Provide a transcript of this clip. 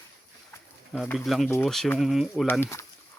Biglang buhos yung ulan.